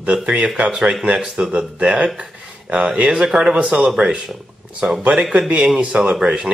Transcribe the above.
The Three of Cups right next to the deck is a card of a celebration. So, but it could be any celebration.